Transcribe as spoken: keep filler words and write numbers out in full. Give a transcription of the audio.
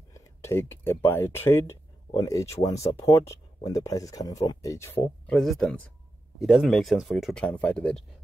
Take a buy trade on H one support when the price is coming from H four resistance. It doesn't make sense for you to try and fight that.